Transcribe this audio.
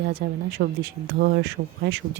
দেওয়া যাবে না সবজি সিদ্ধ হওয়ার সময়। সবজি।